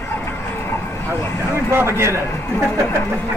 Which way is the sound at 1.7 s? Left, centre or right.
Right.